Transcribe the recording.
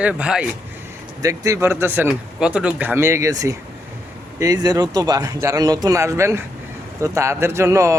ভাই দেখতেই পারতেছেন কতটুকু ঘামিয়ে গেছি। এই যে রতুবা, যারা নতুন আসবেন তো তাদের জন্য।